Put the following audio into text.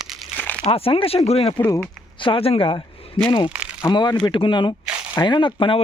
ఆ సంఘర్షణకు గురైనప్పుడు సహజంగా నేను అమ్మవారిని పెట్టుకున్నాను, అయినా నాకు పని.